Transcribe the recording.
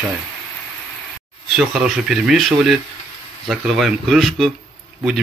Все хорошо перемешивали. Закрываем крышку. Будем.